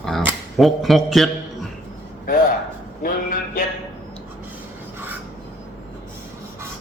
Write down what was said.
667 เออ 117